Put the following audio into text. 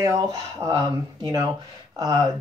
You know,